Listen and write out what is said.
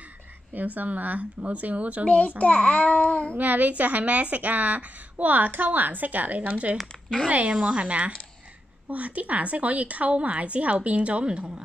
小心啊，冇整污糟件衫。咩啊？呢隻係咩色啊？哇，溝顏色啊！你諗住好靚喎，係咪啊？哇！啲顏色可以溝埋之後變咗唔同。